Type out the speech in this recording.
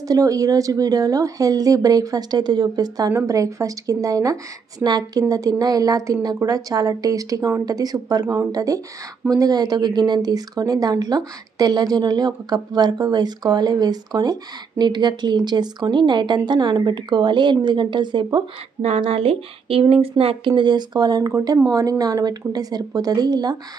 ఈరోజు వీడియోలో healthy breakfast అయితే చూపిస్తాను. బ్రేక్ఫాస్ట్ కింద అయినా స్నాక్ కింద తిన్నా ఎలా తిన్నా కూడా చాలా టేస్టీగా ఉంటుంది, సూపర్గా ఉంటుంది. ముందుగా అయితే ఒక గిన్నెని తీసుకొని దాంట్లో తెల్ల జొన్నలు ఒక కప్పు వరకు వేసుకోవాలి. వేసుకొని నీట్గా క్లీన్ చేసుకొని నైట్ అంతా నానబెట్టుకోవాలి. 8 గంటల సేపు నానాలి. ఈవినింగ్ స్నాక్ కింద చేసుకోవాలనుకుంటే మార్నింగ్ నానబెట్టుకుంటే సరిపోతుంది. ఇలా.